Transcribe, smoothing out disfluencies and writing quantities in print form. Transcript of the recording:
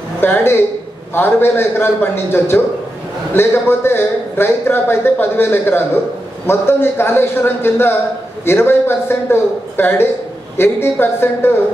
Paddy 6,000 ఎకరాలు పండించవచ్చు, లేకపోతే డ్రై క్రాప్ అయితే 10,000 ఎకరాలు. మొత్తం ఈ కాళేశ్వరం కింద 20% ప్యాడీ, 80%